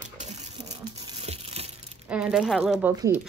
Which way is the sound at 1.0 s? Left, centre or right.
Centre.